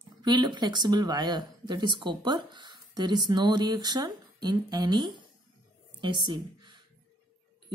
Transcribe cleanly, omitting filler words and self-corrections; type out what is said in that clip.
Field flexible wire, that is copper, there is no reaction in any acid.